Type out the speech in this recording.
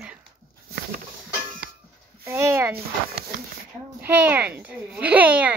Hand. Hand. Hand.